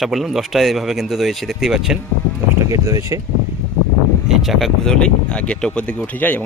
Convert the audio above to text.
বললাম 10টা এভাবে কিন্তু রয়েছে, দেখতেই পাচ্ছেন 10টা গেট রয়েছে। এই চাকা ঘুরলেই গেটটা উপর দিকে উঠে যায় এবং।